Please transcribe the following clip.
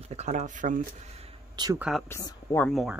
The cutoff from 2 cups or more.